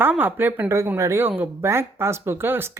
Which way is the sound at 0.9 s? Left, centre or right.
Right.